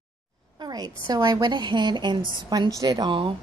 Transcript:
Alright, so I went ahead and sponged it all.